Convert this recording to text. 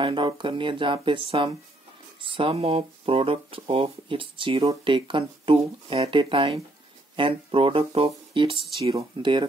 Find out करनी है जहाँ पे sum of product of its zero taken two at a time and product of its zero they.